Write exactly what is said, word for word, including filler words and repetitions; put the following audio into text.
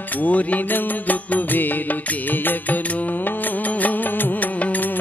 కోరినందుకు వేరు చేయగను.